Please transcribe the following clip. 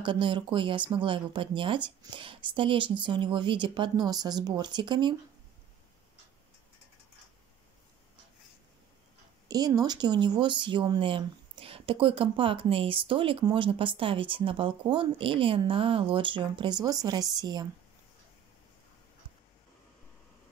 Одной рукой я смогла его поднять. Столешница у него в виде подноса с бортиками. И ножки у него съемные. Такой компактный столик можно поставить на балкон или на лоджию. Производство Россия.